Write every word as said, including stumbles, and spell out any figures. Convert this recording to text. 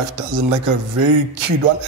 Dozen, like a very cute one.